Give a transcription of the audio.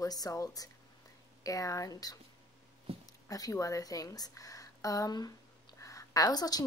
Assault and a few other things. I was watching